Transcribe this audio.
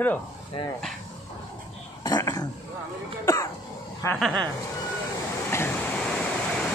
হ্যাঁ। হ্যাঁ।